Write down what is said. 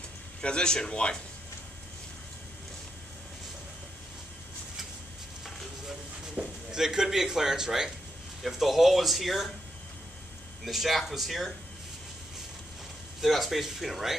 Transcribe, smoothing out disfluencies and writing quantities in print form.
Transition, why? Because it could be a clearance, right? If the hole was here and the shaft was here, they got space between them, right?